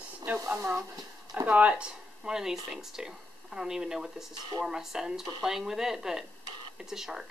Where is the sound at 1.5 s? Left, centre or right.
Right.